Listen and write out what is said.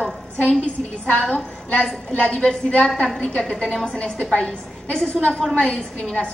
Se ha invisibilizado la diversidad tan rica que tenemos en este país. Esa es una forma de discriminación.